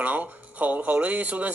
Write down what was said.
然后予你去书。